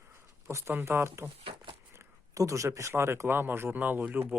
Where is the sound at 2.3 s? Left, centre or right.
Right.